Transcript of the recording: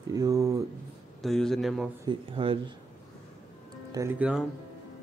You the username of her Telegram.